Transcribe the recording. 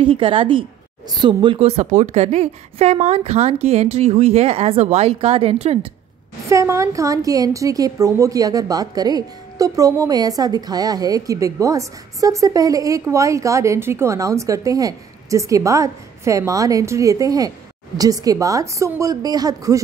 ही करा दी। सुम्बुल को सपोर्ट करने फहमान खान की एंट्री हुई है as a wild card entrant. Fahmaan Khan की एंट्री के प्रोमो की अगर बात करें तो प्रोमो में ऐसा दिखाया है कि बिग बॉस सबसे पहले एक wild card entry को अनाउंस करते हैं, जिसके बाद फहमान एंट्री लेते हैं, जिसके बाद सुम्बुल बेहद खुश।